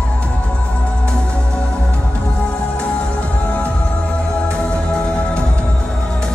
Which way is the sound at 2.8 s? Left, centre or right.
Left.